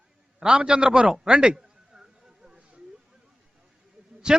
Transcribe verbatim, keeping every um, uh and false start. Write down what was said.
రామచంద్రపురం రండి.